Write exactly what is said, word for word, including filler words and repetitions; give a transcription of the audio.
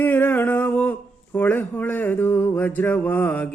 ಕಿರಣವು ಹೊಳೆ ಹೊಳೆದು ವಜ್ರವಾಗಿ.